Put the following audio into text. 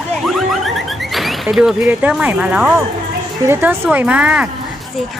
ไปดู Predator ใหม่มาแล้ว Predator สวยมาก สีข